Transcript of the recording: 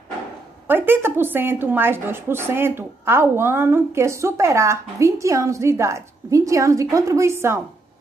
80% mais 2% ao ano que superar 20 anos de idade, 20 anos de contribuição.